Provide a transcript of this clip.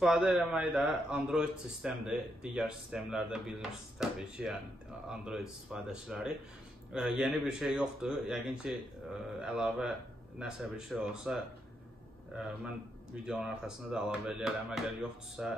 İstifadə eləmək də Android sistemdir. Digər sistemlərdə bilirsiniz təbii ki, yəni Android istifadəçiləri. Yeni bir şey yoxdur. Yəqin ki, əlavə nəsə bir şey olsa, mən videonun arxasında da əlavə eləyərəm. Əgər yoxdursa,